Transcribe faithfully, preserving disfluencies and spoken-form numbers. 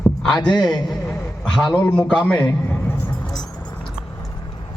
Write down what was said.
આજે હાલોલ મુકામે.